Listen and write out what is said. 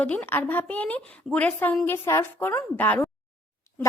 দিন আর ভাপিয়ে নিন। গুড়ের সঙ্গে সার্ভ করুন, দারুণ।